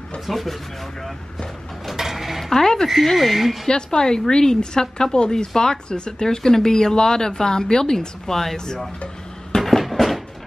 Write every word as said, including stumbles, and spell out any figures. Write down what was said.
Let's hope there's a nail gun. I have a feeling, just by reading a couple of these boxes, that there's gonna be a lot of um, building supplies. Yeah.